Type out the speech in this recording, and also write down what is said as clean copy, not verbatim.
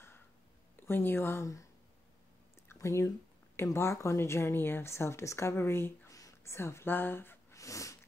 When you embark on the journey of self-discovery, self-love,